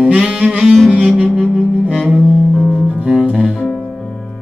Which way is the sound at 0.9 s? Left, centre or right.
Right.